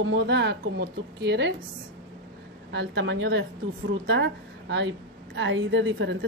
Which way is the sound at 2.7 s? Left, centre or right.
Right.